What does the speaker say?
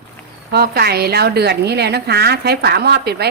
พอไก่เราเดือดนี้แล้วนะคะ ใช้ฝาหม้อปิดไว้